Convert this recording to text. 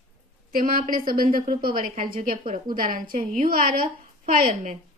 તેમાં આપણે સંબંધક રૂપો વડે ખાલી જગ્યા પૂરો. ઉદાહરણ છે, You are a fireman.